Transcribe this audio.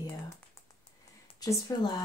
Just relax.